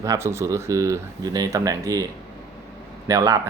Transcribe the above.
ภาพสูงสุดก็คืออยู่ในตำแหน่งที่ แนวราบ